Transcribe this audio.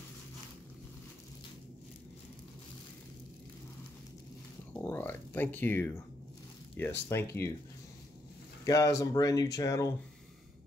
All right, thank you. Yes, thank you. Guys, I'm brand new channel.